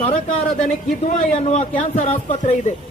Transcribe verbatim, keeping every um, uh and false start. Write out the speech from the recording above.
ಸರ್ಕಾರದಲ್ಲಿ ಕಿದ್ವಾಯಿ ಅನ್ನುವ ಕ್ಯಾನ್ಸರ್ ಆಸ್ಪತ್ರೆ ಇದೆ.